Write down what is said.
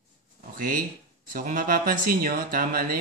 Okay? So, kung mapapansin nyo, tama na.